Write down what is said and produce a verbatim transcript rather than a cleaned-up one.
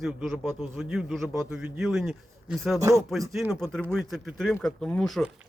Дуже багато взводів, дуже багато відділень. І все одно постійно потребується підтримка, тому що.